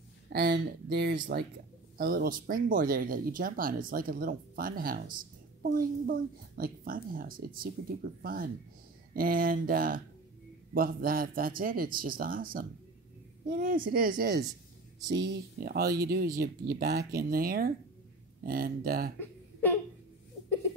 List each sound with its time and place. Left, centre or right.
0.3 s speech: right
13.8 s speech: right